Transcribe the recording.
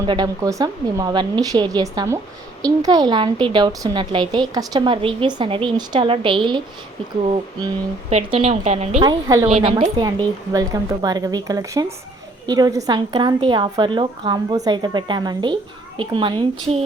ఉండడం కోసం మేము అవన్నీ షేర్ చేస్తాము. ఇంకా ఎలాంటి డౌట్స్ ఉన్నట్లయితే కస్టమర్ రివ్యూస్ అనేవి ఇన్స్టాలో డైలీ మీకు పెడుతూనే ఉంటానండి. హాయ్, హలో, నమస్తే అండి. Welcome to Bhargavi collections. ఈరోజు సంక్రాంతి ఆఫర్లో కాంబోస్ అయితే పెట్టామండి. మీకు మంచి.